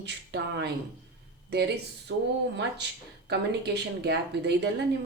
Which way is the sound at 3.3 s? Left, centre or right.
Right.